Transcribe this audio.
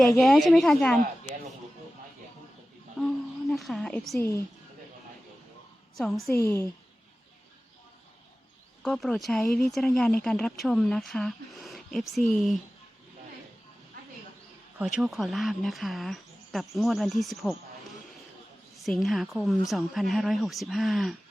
แย่ใช่ไหมคะอาจารย์ อ๋อนะคะ FC 24ก็โปรดใช้วิจารณญาณในการรับชมนะคะ FC ขอโชคขอลาบนะคะ กับงวดวันที่ 16 สิงหาคม 2565